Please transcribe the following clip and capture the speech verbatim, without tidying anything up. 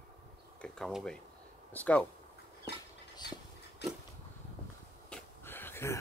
Okay, come with me. Let's go. Okay.